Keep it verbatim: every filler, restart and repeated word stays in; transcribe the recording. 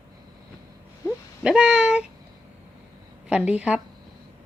บ๊ายบาย ฝันดีครับ